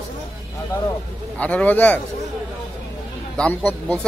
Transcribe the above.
18,000। দাম কত বলছে?